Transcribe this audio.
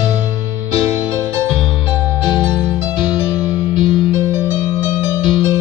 (no speech)